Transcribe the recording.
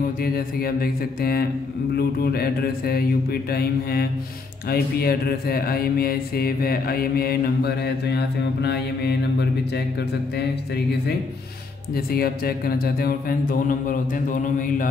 होती है। जैसे कि आप देख सकते हैं ब्लूटूथ एड्रेस है, यूपी टाइम है, IP address है, IMEI save है, IMEI number है। तो यहाँ से हम अपना IMEI number भी चेक कर सकते हैं इस तरीके से, जैसे कि आप चेक करना चाहते हैं। और फ्रेंड्स दो नंबर होते हैं, दोनों में ही।